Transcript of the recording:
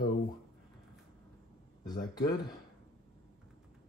Is that good?